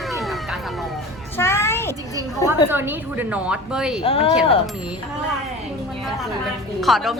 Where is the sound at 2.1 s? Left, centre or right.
Centre.